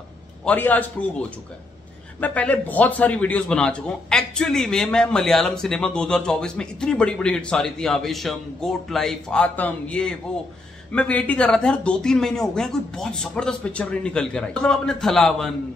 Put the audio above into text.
और ये आज प्रूव हो चुका है। मैं पहले बहुत सारी वीडियोस बना चुका हूं। एक्चुअली में मैं मलयालम सिनेमा 2024 में इतनी बड़ी बड़ी हिट्स आ रही थी, आवेशम, गोट लाइफ, आतम, ये वो, मैं वेट ही कर रहा था यार 2-3 महीने हो गए हैं, कोई बहुत जबरदस्त पिक्चर नहीं निकल कर आई। मतलब अपने थलावन,